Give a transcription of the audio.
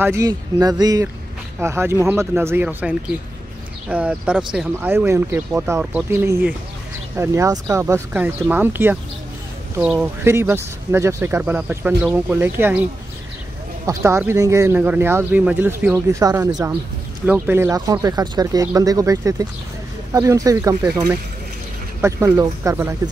हाजी मोहम्मद नज़ीर हुसैन की तरफ से हम आए हुए हैं। उनके पोता और पोती ने ये न्याज का बस का अहतमाम किया, तो फ्री बस नजफ़ से करबला 55 लोगों को लेके आए। अफ्तार भी देंगे, नगर न्याज भी, मजलिस भी होगी, सारा निज़ाम। लोग पहले लाखों रुपए खर्च करके एक बंदे को भेजते थे, अभी उनसे भी कम पैसों में 55 लोग करबला की।